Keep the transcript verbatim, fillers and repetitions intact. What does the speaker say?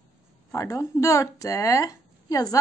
pardon dört de yazabiliriz.